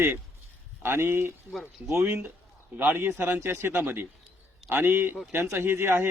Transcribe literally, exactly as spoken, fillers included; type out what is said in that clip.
आणि गोविंद गाडगे सरांच्या शेतामध्ये आणि त्यांचं हे जे आहे.